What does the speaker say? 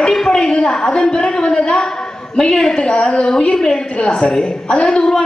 அடிப்படை இதுதான். அதன் பிறகு வந்ததா மெய் எழுத்துக்கள், அது உயிர் மெய் எழுத்துக்கலாம். சரி. அதுல இருந்து உருவான.